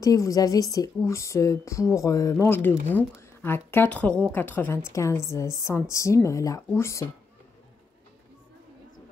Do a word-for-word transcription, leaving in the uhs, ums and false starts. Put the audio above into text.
Vous avez ces housses pour mange debout à quatre euros quatre-vingt-quinze centimes la housse.